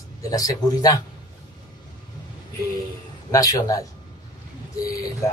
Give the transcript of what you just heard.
De la seguridad nacional, de la